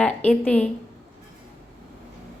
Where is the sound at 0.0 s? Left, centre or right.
Centre.